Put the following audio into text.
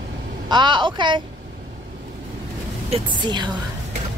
Ah, okay. Let's see how.